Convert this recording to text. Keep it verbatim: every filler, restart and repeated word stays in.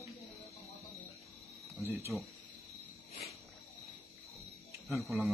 Aji chu. Hen khulang.